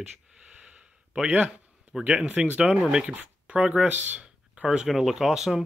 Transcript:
But yeah, we're getting things done. We're making progress. Car's going to look awesome.